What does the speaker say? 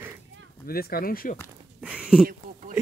Vedeți că arunc și eu.